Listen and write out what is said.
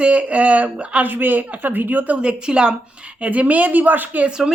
আসবে, একটা ভিডিওতেও দেখছিলাম যে মে দিবসকে শ্রমিক।